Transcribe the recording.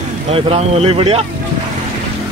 ତ ଏଥର ଆମେ ଓହ୍ଲେଇ ପଡ଼ିବା।